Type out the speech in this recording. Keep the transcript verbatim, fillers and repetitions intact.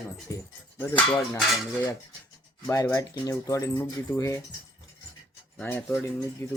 છે. બધું તોડી નાખવાનું છે. એક બહાર વાટકીને એવું તોડીને મૂકી દીધું છે, અહીંયા તોડીને મૂકી દીધું.